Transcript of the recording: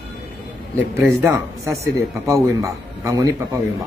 Le président, ça c'est de Papa Wemba, Bangoni Papa Wemba.